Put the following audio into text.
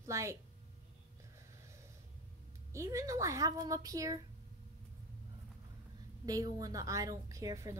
Like, even though I have them up here, they go in the I don't care for the